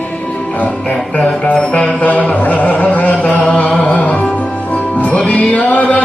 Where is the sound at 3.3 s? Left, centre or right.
Centre.